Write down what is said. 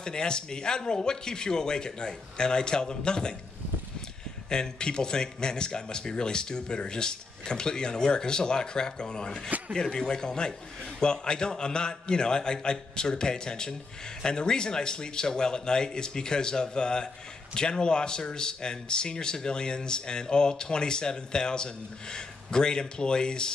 Often ask me, "Admiral, what keeps you awake at night?" And I tell them, nothing. And people think, man, this guy must be really stupid or just completely unaware, because there's a lot of crap going on. He had to be awake all night. Well, I'm not, you know, I sort of pay attention. And the reason I sleep so well at night is because of general officers and senior civilians and all 27,000 great employees.